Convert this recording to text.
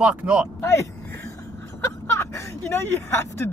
Fuck not. Hey, you know you have to.